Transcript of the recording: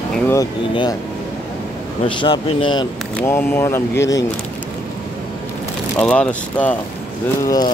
Look, you got. We're shopping at Walmart. I'm getting a lot of stuff. This is a